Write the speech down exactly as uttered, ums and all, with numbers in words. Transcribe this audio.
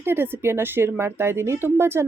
ರೆಸಿಪಿಯನ್ನು share ಮಾಡ್ತಾ ಇದ್ದೀನಿ. ತುಂಬ ಜನ.